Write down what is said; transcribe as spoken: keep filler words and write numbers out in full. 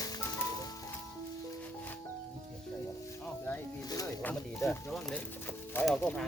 เอาได้ปีนไปเลย ระวังมันดีเด้อ ระวังเด้ ถอยออกตัวหาง